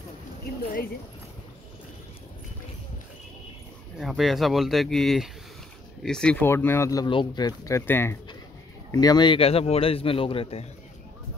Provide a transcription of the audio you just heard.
यहाँ पे ऐसा बोलते हैं कि इसी फोर्ट में मतलब लोग रहते हैं। इंडिया में एक ऐसा फोर्ट है जिसमें लोग रहते हैं।